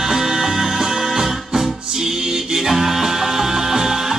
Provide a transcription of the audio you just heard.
Sige na.